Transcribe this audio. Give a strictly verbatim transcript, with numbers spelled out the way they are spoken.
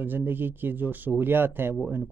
ज़िंदगी की जो सहूलियात हैं, वो।